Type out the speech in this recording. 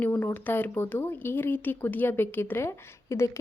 ನೀವು ನೋಡ್ತಾ ಇರ್ಬೋದು, ಈ ರೀತಿ ಕುದಿಯಬೇಕಿದ್ರೆ ಇದಕ್ಕೆ.